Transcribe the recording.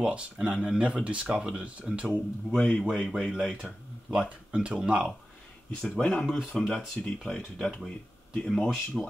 Was, and I never discovered it until way, way, way later, like until now, is that when I moved from that CD player to that way, the emotional